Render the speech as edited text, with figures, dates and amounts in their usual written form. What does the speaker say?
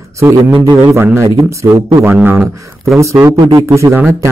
So എമ്മിന്റെ value 1 ആയിരിക്കും, slope 1 ആണ്. അപ്പോൾ നമുക്ക് സ്ലോപ്പ് കിട്ടിയ ഇക്വേഷൻ ഇതാണ്.